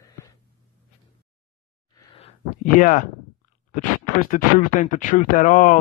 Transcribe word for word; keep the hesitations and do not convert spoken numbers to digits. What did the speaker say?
Yeah, the tr- twisted truth ain't the truth at all.